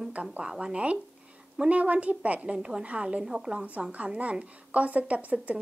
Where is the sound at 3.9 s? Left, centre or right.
Right.